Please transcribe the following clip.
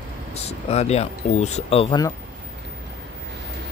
12点52分了。